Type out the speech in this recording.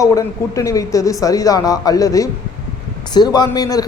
உடன் கூட்டணி வைத்தது சரிதானா அல்லது சிறுபான்மையினர்?